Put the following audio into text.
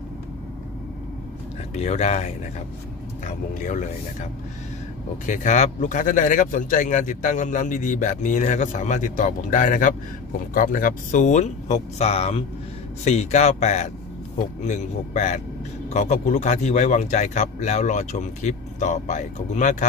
หักเลี้ยวได้นะครับตามวงเลี้ยวเลยนะครับ โอเคครับลูกค้าท่านใดนะครับสนใจงานติดตั้งล้ำๆดีๆแบบนี้นะฮะก็สามารถติดต่อผมได้นะครับผมก๊อฟนะครับ 063-498-6168 ขอขอบคุณลูกค้าที่ไว้วางใจครับแล้วรอชมคลิปต่อไปขอบคุณมากครับ